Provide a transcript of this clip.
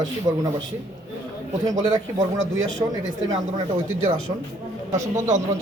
বরগুনাবাসী, প্রথমে বলে রাখি, বরগুনা 2 আসন এটা ইসলামী আন্দোলনের একটা ঐতিহ্যের আসন। শাসনতন্ত্র আন্দোলন।